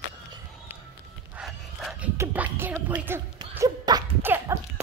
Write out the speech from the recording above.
Get back to the portal. Get back to the